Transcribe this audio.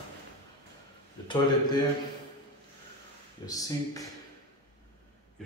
Your toilet there, your sink, your